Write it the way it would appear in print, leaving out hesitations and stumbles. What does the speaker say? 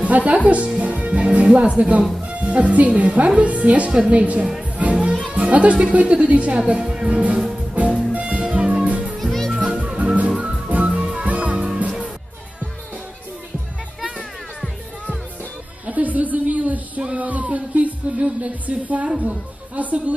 А також власником акційної ферми Снєжка Нейчер. А тож підходьте до дівчаток. А тож зрозуміло, що в Івано-Франківську люблять цю ферму, а особливо.